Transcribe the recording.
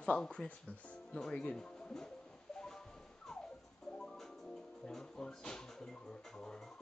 Father Christmas. Not very good. Now I've got to deliver tomorrow.